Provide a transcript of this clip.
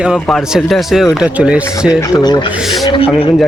আমার পার্সেলটা আছে, ওইটা চলে এসেছে। তো আমি এখন।